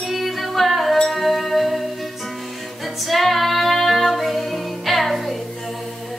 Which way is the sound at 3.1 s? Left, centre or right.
Centre.